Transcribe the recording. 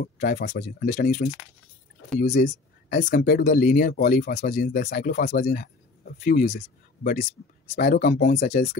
Triphosphazenes. Understanding, students? Uses. As compared to the linear polyphosphazenes, the cyclophosphazenes have few uses, but spiro compounds such as